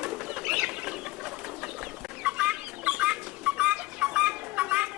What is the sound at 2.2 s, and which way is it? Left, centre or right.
Chicken, right.